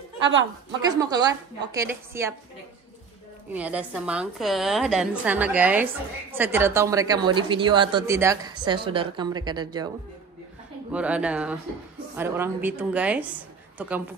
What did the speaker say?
Abang, Makes mau keluar? Oke deh, siap. Ini ada semangka dan sana guys. Saya tidak tahu mereka mau di video atau tidak. Saya sudah rekam mereka dari jauh. Baru ada orang Bitung guys, tukang.